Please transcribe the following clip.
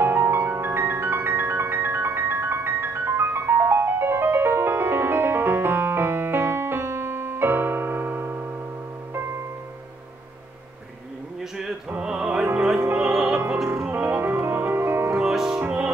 Прими же, дальняя подруга, прощай.